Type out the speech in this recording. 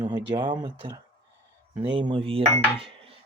Нього діаметр неймовірний.